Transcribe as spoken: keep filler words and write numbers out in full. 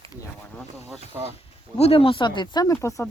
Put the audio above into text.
Ні, вона то важка. Вона важка. Будемо садити. Це ми посадили.